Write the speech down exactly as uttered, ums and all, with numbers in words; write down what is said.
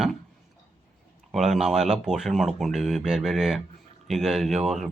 ಒಳಗೆ ನಾವೆಲ್ಲ ಪೋರ್ಷನ್ ಮಾಡ್ಕೊಂಡೀವಿ ಬೇರೆ ಬೇರೆ. ಈಗ.